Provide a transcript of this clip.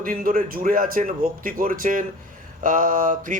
দিন ধরে জুড়ে আছেন, ভক্তি করছেন,